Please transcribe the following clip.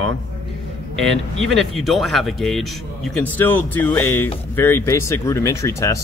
And even if you don't have a gauge, you can still do a very basic rudimentary test.